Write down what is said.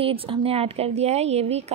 Seeds हमने add कर दिया है, ये भी।